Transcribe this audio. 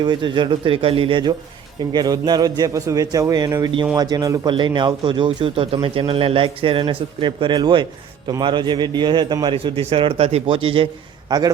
હોય તો જરૂરથી કરી લેજો, કેમ કે રોજના રોજ જે પશુ વેચાવ હોય એનો વિડીયો હું આ ચેનલ ઉપર લઈને આવતો જોઉં છું. તો તમે ચેનલને લાઇક, શેર અને સબસ્ક્રાઈબ કરેલ હોય તો મારો જે વિડીયો છે તમારી સુધી સરળતાથી પહોંચી જાય. આગળ.